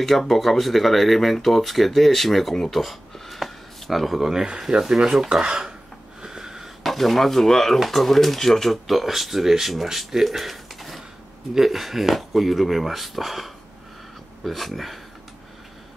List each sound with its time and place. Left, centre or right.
0.0 s speech: centre
2.6 s a sound: centre
4.2 s speech: centre
4.6 s speech: right
5.0 s speech: centre
5.3 s speech: right
6.2 s wheeze: centre
6.8 s speech: centre
10.2 s a sound: centre
11.5 s speech: centre